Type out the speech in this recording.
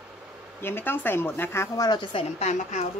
ยังไม่ต้องใส่หมดนะคะ เพราะว่าเราจะใส่น้ำตาลมะพร้าว